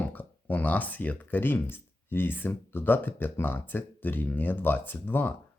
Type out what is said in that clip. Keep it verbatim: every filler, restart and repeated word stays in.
У нас є така рівність. вісім додати п'ятнадцять дорівнює двадцять два.